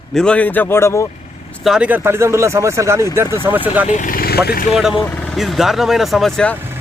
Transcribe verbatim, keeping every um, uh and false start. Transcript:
నిర్వహించకపోవడము, స్థానిక తల్లిదండ్రుల సమస్యలు కానీ విద్యార్థుల సమస్యలు కానీ పట్టించుకోవడము, ఇది దారుణమైన సమస్య.